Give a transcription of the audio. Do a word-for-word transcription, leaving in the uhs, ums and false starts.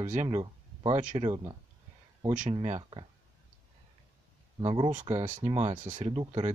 В землю поочередно, очень мягко. Нагрузка снимается с редуктора.